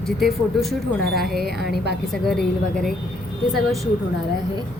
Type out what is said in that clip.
जिथे फोटोशूट होणार आहे आणि बाकी सगळं रील वगैरे ते सगळं शूट होणार आहे.